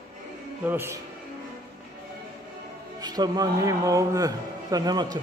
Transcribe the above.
Da vas što manje ima ovde, da nemate.